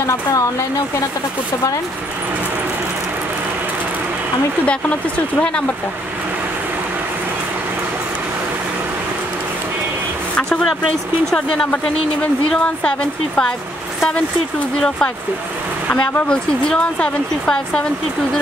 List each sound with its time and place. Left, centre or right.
0.0 s speech: left
10.6 s speech: centre
16.3 s speech: centre